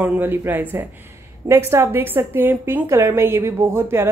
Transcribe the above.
वाली प्राइस है। नेक्स्ट आप देख सकते हैं पिंक कलर में, ये भी बहुत प्यारा।